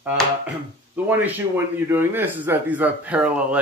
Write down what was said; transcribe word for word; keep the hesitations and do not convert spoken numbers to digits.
Uh, the one issue when you're doing this is that these are parallel.